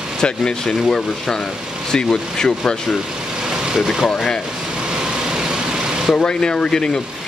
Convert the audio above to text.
technician, whoever's trying to see what fuel pressure that the car has. So right now we're getting a